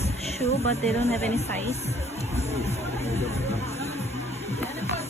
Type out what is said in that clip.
Shoe, but they don't have any size.